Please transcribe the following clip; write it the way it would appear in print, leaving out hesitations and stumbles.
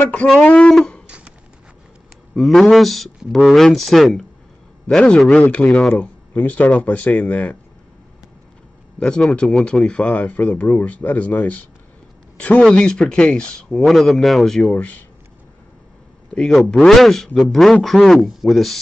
Monochrome, Lewis Brinson. That is a really clean auto. Let me start off by saying that. That's number to 125 for the Brewers. That is nice. Two of these per case. One of them now is yours. There you go. Brewers, the Brew Crew with a